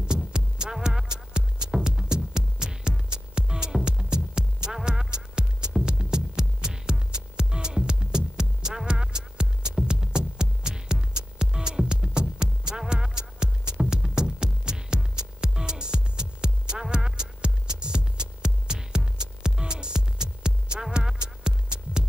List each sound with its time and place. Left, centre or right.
0.0 s music: right